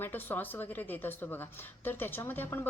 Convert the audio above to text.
Tomato sauce वगैरे देत असतो बघा, तर त्याच्यामध्ये आपण.